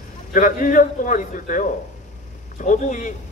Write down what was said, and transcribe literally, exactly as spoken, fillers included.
제가 일 년 동안 있을 때요. 저도 이